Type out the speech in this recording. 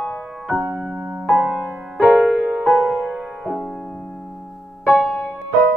(no speech)